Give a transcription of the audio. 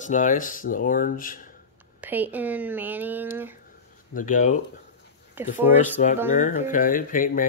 It's nice. The orange. Peyton Manning. The GOAT. DeForest Buckner. Okay. Peyton Manning.